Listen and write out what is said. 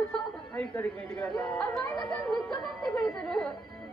はい、二人決めてください。あ、前田さんめっちゃ撮ってくれてる。